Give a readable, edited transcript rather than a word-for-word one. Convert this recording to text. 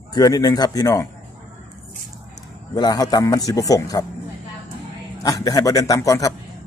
เกลือนิดนึงครับพี่น้อง เวลาเฮาตำมันสิบ่ฟงครับ อ่ะเดี๋ยวให้บ่าวเด่นตำก่อนครับ